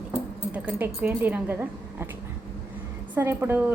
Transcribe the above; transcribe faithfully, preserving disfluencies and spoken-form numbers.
ఇంతకంటే ఎక్కువేం తినం కదా అట్లా. సరే, ఇప్పుడు.